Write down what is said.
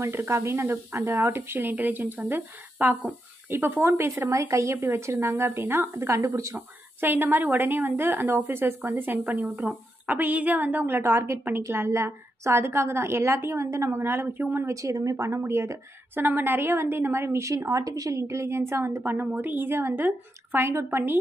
இருக்கா அப்படின்னு அந்த ஆர்டிஃபிஷியல் இன்டெலிஜென்ஸ் வந்து பார்க்கும். இப்போ ஃபோன் பேசுகிற மாதிரி கையை எப்படி வச்சுருந்தாங்க அப்படின்னா அது கண்டுபிடிச்சிரும். ஸோ இந்த மாதிரி உடனே வந்து அந்த ஆஃபீஸர்ஸ்க்கு வந்து சென்ட் பண்ணி விட்ரும். அப்போ ஈஸியாக வந்து அவங்கள டார்கெட் பண்ணிக்கலாம்ல. ஸோ அதுக்காக தான் எல்லாத்தையும் வந்து நம்மளால் ஹியூமன் வச்சு எதுவுமே பண்ண முடியாது. ஸோ நம்ம நிறைய வந்து இந்த மாதிரி மிஷின் ஆர்டிஃபிஷியல் இன்டெலிஜென்ஸாக வந்து பண்ணும்போது ஈஸியாக வந்து ஃபைண்ட் அவுட் பண்ணி.